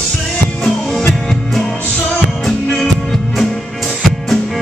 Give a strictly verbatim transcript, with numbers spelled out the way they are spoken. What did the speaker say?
Same old thing for something new.